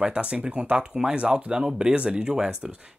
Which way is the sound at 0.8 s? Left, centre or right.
Centre.